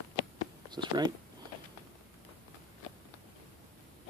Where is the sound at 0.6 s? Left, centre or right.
Centre.